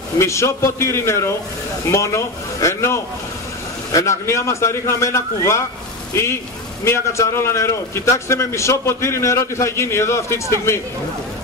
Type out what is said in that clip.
Μισό ποτήρι νερό μόνο, ενώ εν αγνία μας τα ρίχναμε ένα κουβά ή μία κατσαρόλα νερό. Κοιτάξτε με μισό ποτήρι νερό τι θα γίνει εδώ αυτή τη στιγμή.